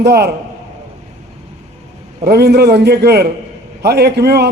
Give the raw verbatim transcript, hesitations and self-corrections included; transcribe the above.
आमदार रवींद्र धंगेकर हा एकमेव.